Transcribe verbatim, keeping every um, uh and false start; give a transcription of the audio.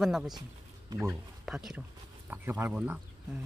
밟았나 보지. 뭐요? 바퀴로. 바퀴가 밟았나? 응.